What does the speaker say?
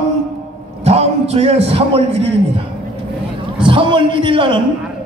다음 주에 3월 1일입니다. 3월 1일 날은.